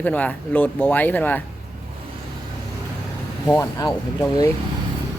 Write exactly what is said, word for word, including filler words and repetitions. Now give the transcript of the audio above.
เพิ่นว่าโหลดบ่ไหวเพิ่นว่า ฮ้อนเอ้าพี่น้องเอ้ย